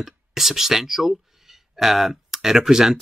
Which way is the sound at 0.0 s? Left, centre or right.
Centre.